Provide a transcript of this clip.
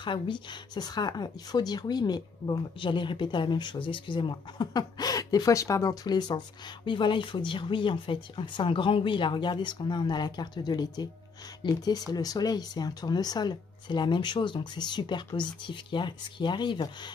Oui, ce sera, il faut dire oui, mais bon, j'allais répéter la même chose, excusez-moi. Des fois, je pars dans tous les sens. Oui, voilà, il faut dire oui, en fait. C'est un grand oui, là, regardez ce qu'on a, on a la carte de l'été. L'été, c'est le soleil, c'est un tournesol. C'est la même chose, donc c'est super positif ce qui arrive.